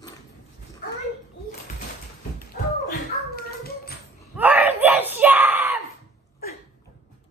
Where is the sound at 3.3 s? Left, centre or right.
Left.